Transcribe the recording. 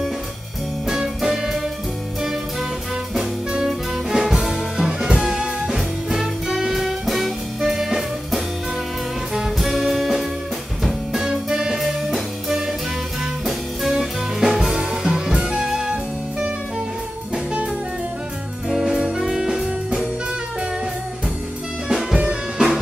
(no speech)